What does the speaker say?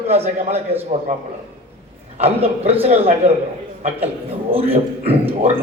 எங்க மேலே கேஸ் போட்டுறான் போல. அந்த பிரச்சனை நாங்கள் இருக்கிறோம் மக்கள். ஒரு ஒரு.